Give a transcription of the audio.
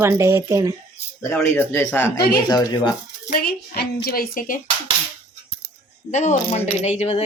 പണ്ടേത്തെയാണ്. ഇതൊക്കെ നമ്മൾ 25 പൈസ, 50 പൈസ, 1 രൂപ. ഇതൊക്കെ 5 പൈസയൊക്കെ. ഇതൊക്കെ ഓർമ്മ ഉണ്ട്. പിന്നെ 20.